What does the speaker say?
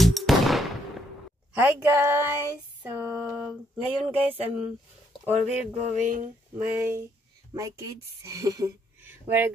Hi guys! So, ngayon guys, we're going, my kids. We're